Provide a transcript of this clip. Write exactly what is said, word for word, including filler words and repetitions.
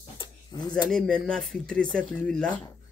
Vous allez maintenant filtrer cette huile-là.